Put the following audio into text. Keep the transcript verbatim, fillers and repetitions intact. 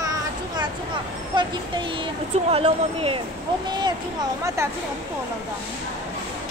Chunga chunga khoi kim te i. Chunga lo ma mi. Ome chunga ma ta chung om to lo dang.